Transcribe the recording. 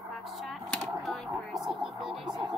Foxtrot, calling for CQ Field Day, CQ.